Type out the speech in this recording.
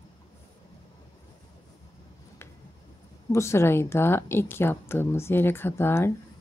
Bu sırayı da ilk yaptığımız yere kadar.